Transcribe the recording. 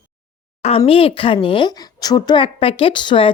আমি এখানে ছোট এক প্যাকেট সয়া